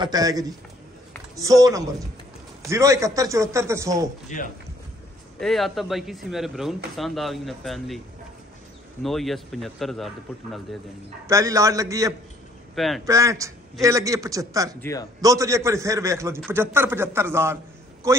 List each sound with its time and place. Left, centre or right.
0.0 s a man's voice: centre
5.4 s a man's voice: centre
9.0 s a man's voice: centre
11.2 s a man's voice: centre
12.7 s speech: centre
13.0 s a man's voice: centre
14.8 s a man's voice: centre
15.2 s a man's voice: centre